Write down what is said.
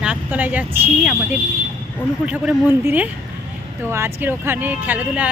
নাকতলায় যাচ্ছি আমাদের অনুকূল ঠাকুরের মন্দিরে। তো আজকের ওখানে খেলাধুলা।